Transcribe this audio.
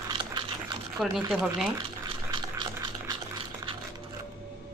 করে নিতে হবে।